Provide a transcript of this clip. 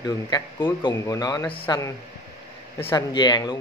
Đường cắt cuối cùng của nó xanh vàng luôn.